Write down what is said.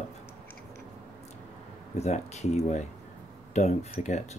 With that keyway. Don't forget to